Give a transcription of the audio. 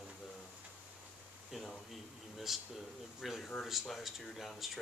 you know, he missed it really hurt us last year down the stretch.